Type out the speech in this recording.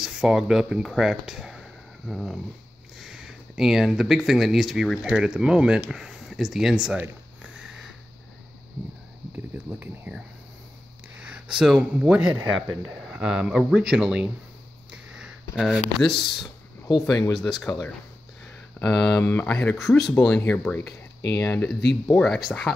Fogged up and cracked. And the big thing that needs to be repaired at the moment is the inside. Get a good look in here. So what had happened? Originally, this whole thing was this color. I had a crucible in here break, and the borax, the hot